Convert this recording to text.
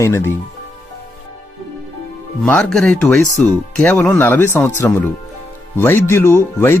అయినది. మార్గరెట్ వయస్సు కేవలం 40 సంవత్సరములు. వైద్యులు.